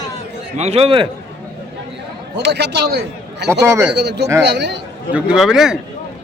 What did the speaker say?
মাংস হবে? হবে, খাতা হবে। কত হবে? হ্যাঁ, যোগ দিবে হবে না।